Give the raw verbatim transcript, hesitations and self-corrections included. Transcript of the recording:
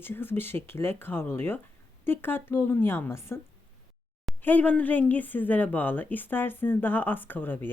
Hızlı bir şekilde kavruluyor. Dikkatli olun, yanmasın. Helvanın rengi sizlere bağlı. İsterseniz daha az kavurabilirsiniz.